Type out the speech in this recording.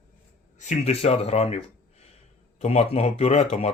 70 грамів томатного пюре, томатного.